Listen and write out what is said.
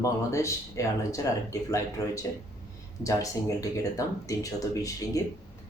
বাংলাদেশ এয়ারলাইন্সের আরেকটি ফ্লাইট রয়েছে, যার সিঙ্গেল টিকিটের দাম 320 রিঙ্গিত।